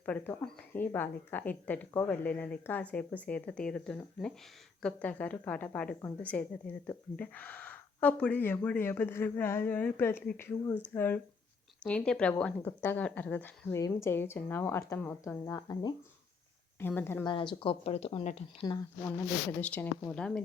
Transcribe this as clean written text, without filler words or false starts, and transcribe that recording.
పడుతూ ఉంటే ఈ బాలిక ఎత్తటికో వెళ్ళినది, కాసేపు సేద తీరుతును అని గుప్తా గారు పాట పాడుకుంటూ సేద తీరుతూ ఉంటే అప్పుడు యముడు యమధర్మరాజు అని ప్రత్యక్షమవుతాడు. ఏంటి ప్రభు అని గుప్తా గారు అడుగుతాడు. నువ్వేమి చేయుచున్నావో అర్థమవుతుందా అని యమధర్మరాజు కోప్పడుతూ ఉండటం, నాకు ఉన్న దివ్య దృష్టిని కూడా మీరు.